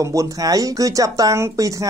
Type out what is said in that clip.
9ថ្ងៃ គឺចាប់តាំងពីថ្ងៃ